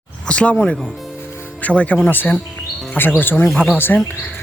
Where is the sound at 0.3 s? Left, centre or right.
Centre.